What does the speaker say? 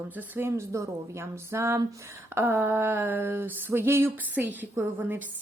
За своїм здоров'ям, за своєю психікою вони всі.